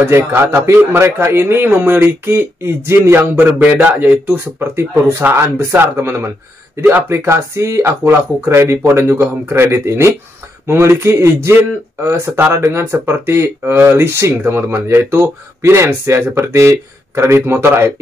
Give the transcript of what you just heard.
OJK, tapi mereka ini memiliki izin yang berbeda, yaitu seperti perusahaan besar teman-teman. Jadi aplikasi Akulaku Kredivo dan juga Home Credit ini memiliki izin setara dengan seperti leasing teman-teman, yaitu finance ya, seperti kredit motor.